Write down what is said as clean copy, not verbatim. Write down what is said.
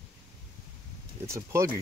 It's a plug.